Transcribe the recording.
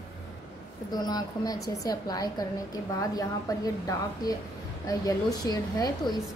तो दोनों आंखों में अच्छे से अप्लाई करने के बाद यहाँ पर ये dark yellow shade है, तो इस